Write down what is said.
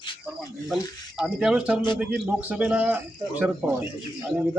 पण आम्ही त्यावेळेस ठरवलं होतं की लोकसभेला शरद पवार आणि विधान.